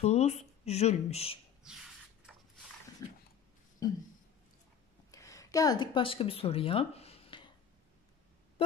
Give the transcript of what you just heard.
Jülmüş. Geldik başka bir soruya.